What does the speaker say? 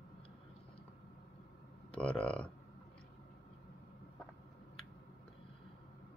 But